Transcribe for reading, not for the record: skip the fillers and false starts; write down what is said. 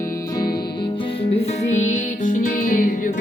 Вічність.